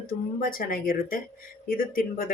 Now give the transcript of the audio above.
ತುಂಬ ಚೆನ್ನಾಗಿರುತ್ತೆ ಇದು, ತಿನ್ಬೋದು.